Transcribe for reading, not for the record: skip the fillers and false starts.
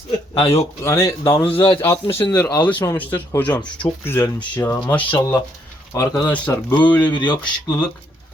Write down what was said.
Ha yok, hani damızlığa atmışındır, alışmamıştır. Hocam şu çok güzelmiş ya maşallah. Arkadaşlar böyle bir yakışıklılık.